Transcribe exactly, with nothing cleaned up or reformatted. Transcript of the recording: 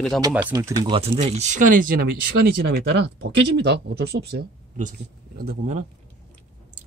전에도 한번 말씀을 드린 것 같은데 이 시간이 지남에, 시간이 지남에 따라 벗겨집니다. 어쩔 수 없어요. 그래서 이런 데 보면은.